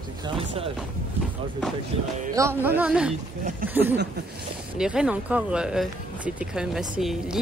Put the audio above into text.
J'ai écrit un message. Oh, je vais Non, non, non, non. Les rennes encore, ils étaient quand même assez libres.